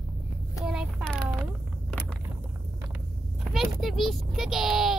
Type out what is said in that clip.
And I found Mr. Beast cookie.